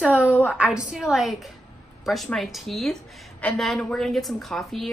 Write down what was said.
So I just need to like brush my teeth and then we're gonna get some coffee.